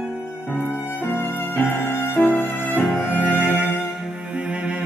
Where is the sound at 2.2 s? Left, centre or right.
Centre.